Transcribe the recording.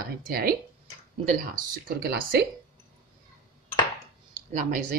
تاعي، نديرلها السكر glacé، la maïzena.